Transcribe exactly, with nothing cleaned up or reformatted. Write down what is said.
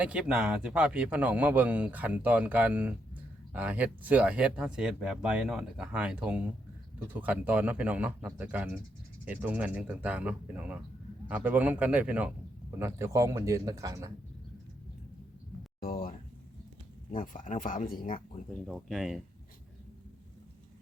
ในคลิปหน้าสิพาพี่พน้องมาเบิ่งขั้นตอนการ อ่าเฮ็ดเสื้อเฮ็ดเฮาสิเฮ็ดแบบใบเนาะแล้วก็หายธงทุกๆขั้นตอนเนาะพี่น้องเนาะนับแต่การเฮ็ดตรงเงินหยังต่างๆเนาะพี่น้องเนาะอ่าไปเบิ่งนํกันเด้อพี่น้องพุ่นเนาะเจ้าของมันยืนทางข้างนะ ก็ นางฟ้านางฟ้ามันสิงะคน เป็นดอกใหญ่